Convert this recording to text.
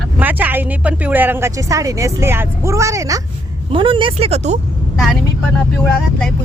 माझ्या आईने पण पिवळ्या रंगाची साडी नेसली. आज गुरुवार आहे ना, म्हणून नेसली का तू? आणि मी पण पिवळा घातलाय.